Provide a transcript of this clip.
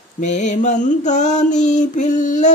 మేమంతా నీ పిల్ల.